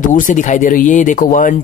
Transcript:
दूर से दिखाई दे रही है। ये देखो 1।